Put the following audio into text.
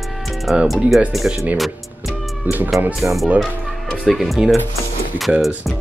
What do you guys think I should name her? Leave some comments down below. I was thinking Hina because